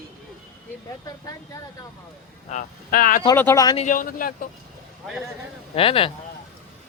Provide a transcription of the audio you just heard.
હા, આ થોડો થોડો આની જેવો નથી લાગતો, હે ને?